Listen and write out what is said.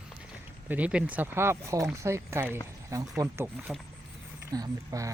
ตัวนี้เป็นสภาพคลองไส้ไก่หลังฝนตกนะครับ มีปลา